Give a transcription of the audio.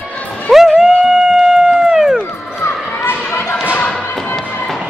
Woohoo!